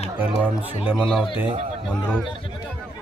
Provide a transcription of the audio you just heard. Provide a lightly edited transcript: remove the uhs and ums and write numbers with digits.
पैलवान सुलेमान आवटे, मंद्रुप.